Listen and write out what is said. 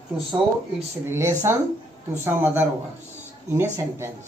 To show its relation to some other words in a sentence.